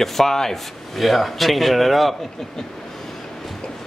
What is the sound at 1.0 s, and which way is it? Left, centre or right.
A man's voice, centre.